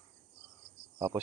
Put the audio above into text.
Tapos.